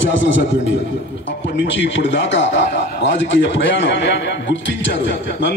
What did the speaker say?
శాసనసభ్యుడిని అప్పటి నుంచి ఇప్పుడు దాకా రాజకీయ ప్రయాణం గుర్తించారు. నన్ను.